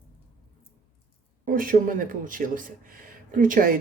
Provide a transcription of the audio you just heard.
Ось що в мене вийшло. Включаю.